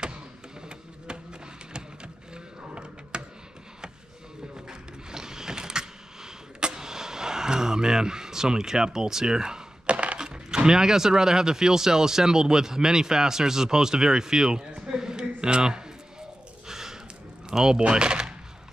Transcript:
Oh man, so many cap bolts here. I mean, I guess I'd rather have the fuel cell assembled with many fasteners as opposed to very few. You know? Oh boy.